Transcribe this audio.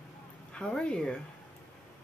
How are you?